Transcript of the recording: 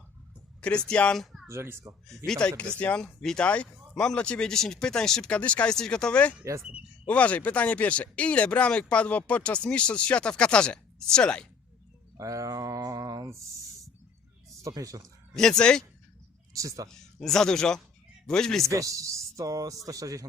Krystian. Żelisko. Witaj, Krystian, witaj. Mam dla Ciebie 10 pytań, szybka dyszka, jesteś gotowy? Jestem. Uważaj, pytanie pierwsze. Ile bramek padło podczas Mistrzostw Świata w Katarze? Strzelaj. 150. Więcej? 300. Za dużo. Byłeś blisko. 200, 100, 160.